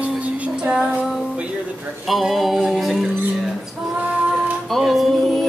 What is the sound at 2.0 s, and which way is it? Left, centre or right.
Music, centre.